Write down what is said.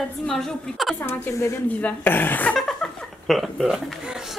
Dit manger au plus avant qu'il redevienne vivant.